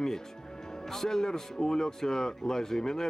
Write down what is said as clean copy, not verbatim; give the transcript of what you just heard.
Иметь. Селлерс увлекся Лайзой Минелли.